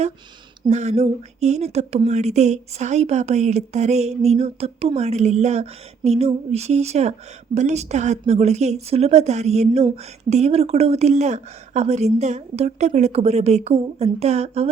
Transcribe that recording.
ನಾನು ಏನು ತಪ್ಪು ಮಾಡಿದೆ? ಸಾಯಿಬಾಬಾ ಹೇಳುತ್ತಾರೆ, ನೀನು ತಪ್ಪು ಮಾಡಲಿಲ್ಲ, ನೀನು ವಿಶೇಷ. ಬಲಿಷ್ಠ ಆತ್ಮಗಳಿಗೆ ಸುಲಭ ದಾರಿಯನ್ನು ದೇವರು ಕೊಡುವುದಿಲ್ಲ, ಅವರಿಂದ ದೊಡ್ಡ ಬೆಳಕು ಬರಬೇಕು ಅಂತ.